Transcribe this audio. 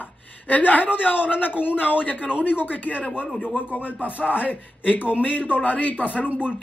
El viajero de ahora anda con una olla que lo único que quiere, bueno, yo voy con el pasaje y con 1000 dolaritos a hacer un bulto.